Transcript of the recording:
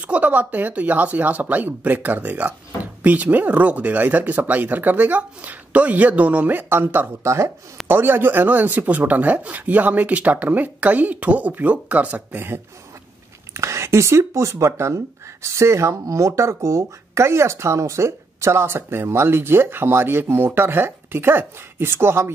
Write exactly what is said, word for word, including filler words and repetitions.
इसको दबाते हैं तो यहां से यहां सप्लाई ब्रेक कर देगा, बीच में रोक देगा, इधर की सप्लाई इधर कर देगा। तो ये दोनों में अंतर होता है। और यह जो N O N C push button है यह हम एक स्टार्टर में कई ठो उपयोग कर सकते हैं। इसी पुश बटन से हम मोटर को कई स्थानों से चला सकते हैं। मान लीजिए हमारी एक मोटर है, ठीक है, इसको हम।